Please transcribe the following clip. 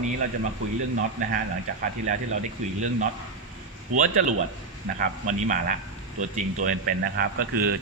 นี้เราจะมาคุยเรื่องน็อตนะฮะหลังจากคราวที่แล้วที่เราได้คุยเรื่องน็อต หัวจรวดนะครับ วันนี้มาละตัวจริงตัวเป็นๆนะครับ ก็คือ